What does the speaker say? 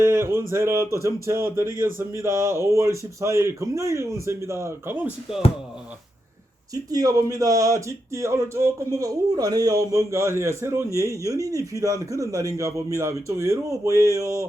운세를 또 점쳐 드리겠습니다. 5월 14일 금요일 운세입니다. 가봅시다. 쥐띠가 봅니다. 쥐띠 오늘 조금 뭔가 우울하네요. 뭔가 새로운 연인이 필요한 그런 날인가 봅니다. 좀 외로워 보여요.